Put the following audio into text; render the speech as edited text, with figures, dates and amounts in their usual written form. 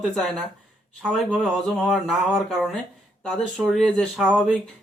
চায় না, স্বাভাবিকভাবে হজম হওয়ার না হওয়ার কারণে তাদের শরীরে যে স্বাভাবিক